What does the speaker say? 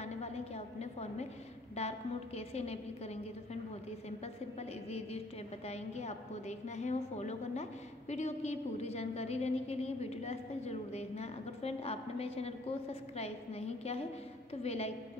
आने वाले हैं कि आप अपने फ़ोन में डार्क मोड कैसे इनेबल करेंगे। तो फ्रेंड बहुत ही simple simple easy easy step बताएंगे, आपको देखना है और फॉलो करना है। वीडियो की पूरी जानकारी लेने के लिए वीडियो लास्ट तक जरूर देखना है। अगर फ्रेंड आपने मेरे चैनल को सब्सक्राइब नहीं किया है तो बेल आइकन।